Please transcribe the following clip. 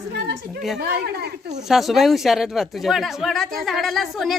सासूबाई हुशार आहेत बा तुझ्या. वडाच्या झाडाला सोन्या.